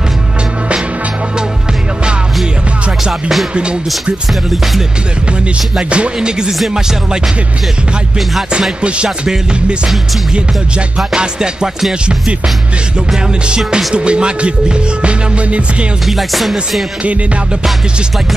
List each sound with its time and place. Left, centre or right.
3.0 s music: centre
5.9 s speech: right
6.1 s music: right
8.8 s speech: right
11.1 s music: right
11.9 s speech: right
13.9 s speech: right
16.1 s music: centre